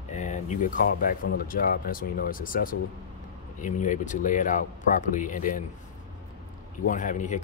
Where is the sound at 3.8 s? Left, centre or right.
Left.